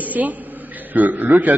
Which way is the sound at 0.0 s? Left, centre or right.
Right.